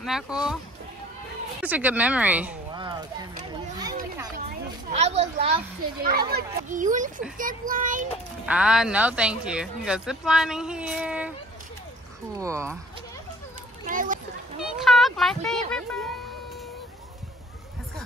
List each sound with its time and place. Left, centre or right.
0.0 s speech: centre
1.6 s speech: centre
4.9 s a child's voice: centre
8.5 s speech: centre
12.4 s speech: centre
13.8 s a child's voice: right
14.6 s a sound: centre
15.7 s speech: centre